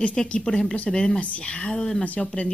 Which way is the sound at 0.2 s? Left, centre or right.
Centre.